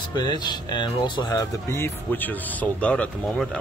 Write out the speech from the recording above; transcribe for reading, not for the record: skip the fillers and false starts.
Spinach, and we also have the beef, which is sold out at the moment.